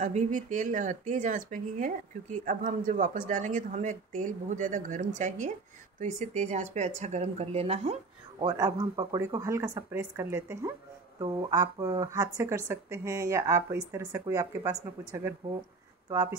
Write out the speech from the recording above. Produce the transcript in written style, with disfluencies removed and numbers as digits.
अभी भी तेल तेज़ आंच पे ही है, क्योंकि अब हम जब वापस डालेंगे तो हमें तेल बहुत ज़्यादा गर्म चाहिए, तो इसे तेज़ आंच पे अच्छा गर्म कर लेना है। और अब हम पकौड़े को हल्का सा प्रेस कर लेते हैं। तो आप हाथ से कर सकते हैं या आप इस तरह से कोई आपके पास में कुछ अगर हो तो आप इस।